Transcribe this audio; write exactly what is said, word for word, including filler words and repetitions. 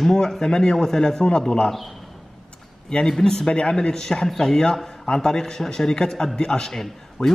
ثمانية وثلاثون دولار. يعني بالنسبة لعملية الشحن فهي عن طريق شركة ال DHL.